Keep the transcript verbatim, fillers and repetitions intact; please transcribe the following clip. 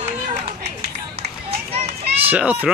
So throw.